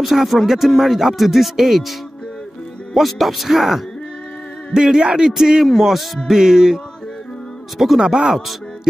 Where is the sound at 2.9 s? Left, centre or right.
Centre.